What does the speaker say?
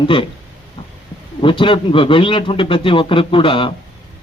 అంతే, వచ్చినటువంటి వెళ్ళినటువంటి ప్రతి ఒక్కరికి కూడా.